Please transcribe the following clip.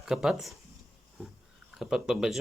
Kapat. Kapat babacığım.